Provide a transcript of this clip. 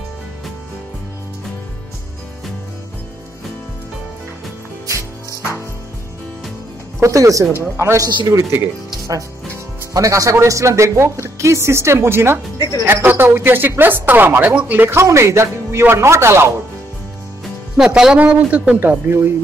কোথেকে এসেছেন আপনারা? আমরা এসেছি শিলিগুড়ি থেকে। অনেক আশা করে এসেছিলাম দেখবো, কিন্তু কি সিস্টেম বুঝি না। একটা ঐতিহাসিক প্লেস তালা মারা, এবং লেখাও নেই that you are not allowed. না, তালা মারা বলতে কোনটা? আপনি ওই